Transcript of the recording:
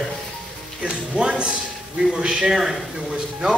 Is once we were sharing, there was no